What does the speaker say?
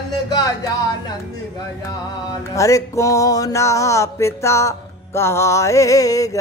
गजानन गजानन। अरे कोना पिता कहाए।